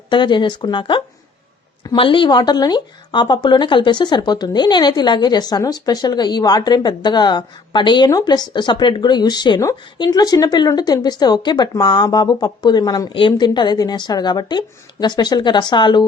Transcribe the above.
మెత్తగా చేసేసుకున్నాక మళ్ళీ ఈ వాటర్లోని ఆ పప్పులోనే కలిపేస్తే సరిపోతుంది. నేనైతే ఇలాగే చేస్తాను. స్పెషల్గా ఈ వాటర్ ఏం పెద్దగా పడేయను, ప్లస్ సపరేట్ కూడా యూజ్ చేయను. ఇంట్లో చిన్నపిల్లలు ఉంటే తినిపిస్తే ఓకే, బట్ మా బాబు పప్పు మనం ఏం తింటే అదే తినేస్తాడు కాబట్టి ఇంకా స్పెషల్గా రసాలు.